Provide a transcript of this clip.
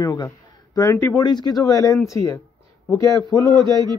होगा। तो एंटीबॉडीज की जो वैलेंसी है वो क्या है, फुल हो जाएगी।